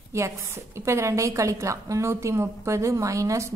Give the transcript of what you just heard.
X. இப்போ இது ரெண்டையும் கழிக்கலாம். 330 மைனஸ்.